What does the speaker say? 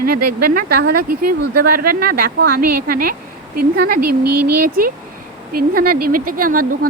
দেখবেন না, তাহলে কিছুই বুঝতে পারবেন না। দেখো আমি এখানে তিনখানা ডিম নিয়ে নিয়েছি। তিনখানা ডিমের থেকে আমার দুখানা।